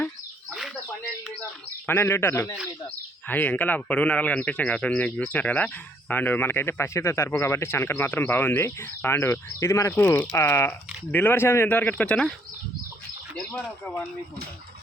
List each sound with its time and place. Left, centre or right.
1.9 s speech: left
3.2 s a man's voice: left
11.7 s a man's voice: left